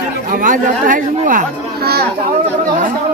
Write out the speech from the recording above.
आवाज आता है बुआ? हाँ।